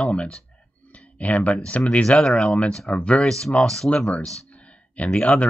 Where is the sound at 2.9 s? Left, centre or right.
Left.